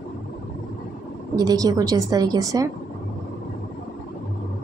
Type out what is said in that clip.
ये देखिए कुछ इस तरीके से।